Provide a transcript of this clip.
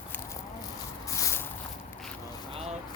Out.